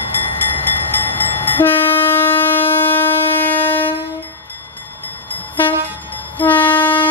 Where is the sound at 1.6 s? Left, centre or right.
Left.